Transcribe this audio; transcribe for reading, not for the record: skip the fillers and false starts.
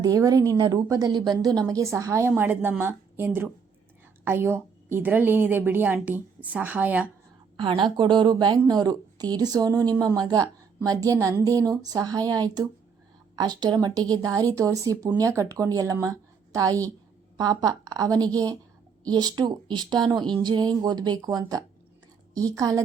ದೇವರೇ ನಿನ್ನ ರೂಪದಲ್ಲಿ ಬಂದು ನಮಗೆ ಸಹಾಯ ಮಾಡಿದ್ನಮ್ಮ ಎಂದರು. ಅಯ್ಯೋ, ಇದರಲ್ಲೇನಿದೆ ಬಿಡಿ ಆಂಟಿ ಸಹಾಯ. ಹಣ ಕೊಡೋರು ಬ್ಯಾಂಕ್ನವರು, ತೀರಿಸೋನು ನಿಮ್ಮ ಮಗ, ಮಧ್ಯೆ ನಂದೇನು ಸಹಾಯ ಆಯಿತು? ಅಷ್ಟರ ಮಟ್ಟಿಗೆ ದಾರಿ ತೋರಿಸಿ ಪುಣ್ಯ ಕಟ್ಕೊಂಡಿಯಲ್ಲಮ್ಮ ತಾಯಿ. ಪಾಪ ಅವನಿಗೆ ಎಷ್ಟು ಇಷ್ಟನೋ ಇಂಜಿನಿಯರಿಂಗ್ ಓದಬೇಕು ಅಂತ. ಈ ಕಾಲದ.